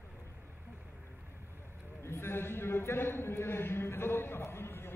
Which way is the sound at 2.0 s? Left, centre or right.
Left.